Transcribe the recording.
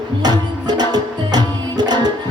मुळीच नव्हतं रे.